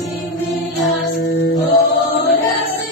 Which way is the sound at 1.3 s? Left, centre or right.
Left.